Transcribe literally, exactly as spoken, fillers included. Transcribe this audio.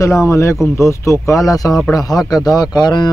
अस्सलाम वालेकुम दोस्तों, कल असां अपना हक अदा कर रहे हैं।